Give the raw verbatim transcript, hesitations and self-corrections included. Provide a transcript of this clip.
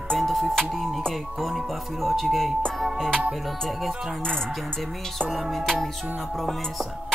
Pendo fifidini gay, coni pa firochi gay. Ey, pero te extraño y ante mí solamente me hizo una promesa.